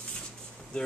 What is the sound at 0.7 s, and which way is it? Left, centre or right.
Speech, left.